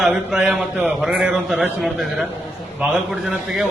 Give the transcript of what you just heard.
ಅಭಿಪ್ರಾಯ ಮತ್ತು ಹೊರಗಡೆ ಇರುವಂತ ರಶ್ ನೋಡ್ತಾ ಇದ್ದೀರಾ. ಬಾಗಲಕೋಟೆ ಜನತೆಗೆ.